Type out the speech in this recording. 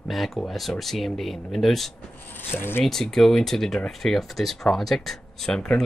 Mac OS or CMD in Windows. So I'm going to go into the directory of this project. So I'm currently